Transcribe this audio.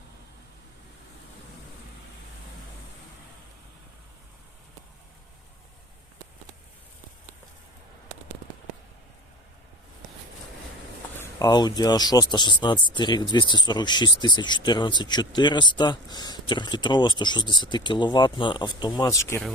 Audi A6, 16 рік, 246 тисяч, 14 400, 3-літрова, 160 кВт, автомат, шкіряне.